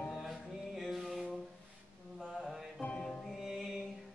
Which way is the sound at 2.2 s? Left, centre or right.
Centre.